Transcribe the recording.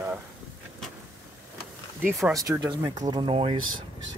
Defroster does make a little noise.